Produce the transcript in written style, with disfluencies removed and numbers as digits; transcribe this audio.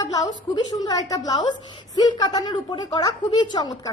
Blouse, খুবই সুন্দর একটা ব্লাউজ, সিল্ক কাতানের উপরে করা, খুবই চমৎকার।